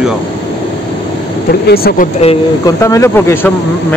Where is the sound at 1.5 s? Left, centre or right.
Left.